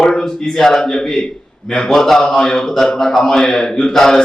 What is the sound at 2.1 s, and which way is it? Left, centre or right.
Speech, centre.